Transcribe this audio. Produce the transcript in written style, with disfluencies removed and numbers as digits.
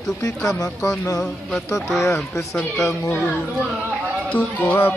Tupika makono batoto ya mpesa ntango tuko.